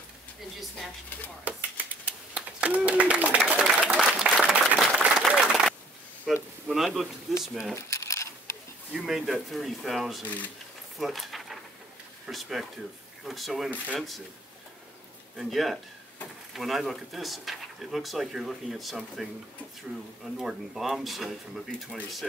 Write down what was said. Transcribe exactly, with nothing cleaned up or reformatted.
Than just national forests. But when I looked at this map, you made that thirty thousand foot perspective look so inoffensive. And yet, when I look at this, it looks like you're looking at something through a Norden bomb sight from a B twenty-six.